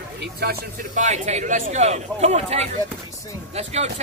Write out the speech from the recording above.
Keep touching him to the body, Tater. Let's go. Come on, Tater. Let's go, Tater.